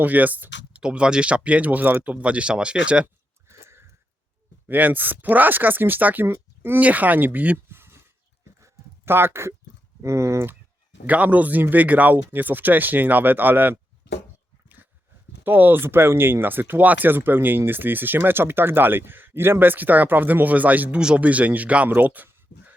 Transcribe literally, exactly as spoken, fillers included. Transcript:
Jest top dwadzieścia pięć, może nawet top dwadzieścia na świecie. Więc porażka z kimś takim nie hańbi. Tak, mm, Gamrot z nim wygrał nieco wcześniej nawet, ale to zupełnie inna sytuacja, zupełnie inny stylistycznie matchup i tak dalej. I Rębecki tak naprawdę może zajść dużo wyżej niż Gamrot.